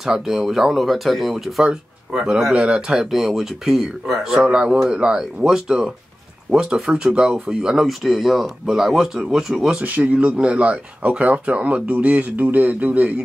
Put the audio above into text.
Tapped in with you. I don't know if I tapped in with you first, but I'm glad I tapped in with you, period. So like, what's the future goal for you? I know you still young, but like, what's the shit you looking at? Like, okay, I'm gonna do this, do that, do that. You